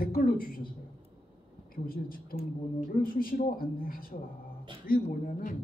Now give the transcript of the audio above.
댓글로 주셨어요. 교실 직통번호를 수시로 안내하셔라. 그게 뭐냐면.